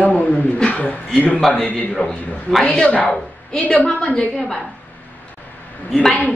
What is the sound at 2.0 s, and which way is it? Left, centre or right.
Speech, left.